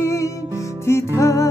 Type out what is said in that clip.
ที่เธอ